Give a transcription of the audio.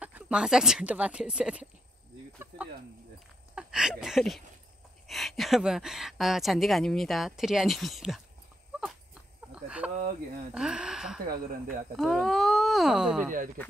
마삭줄도 밭에 있어야 돼. 이것도 트리안인데. 트리. 여러분, 아, 잔디가 아닙니다. 트리 아닙니다. 아까 저기 지금 상태가 그런데 아까 저런 산세베리아 이렇게.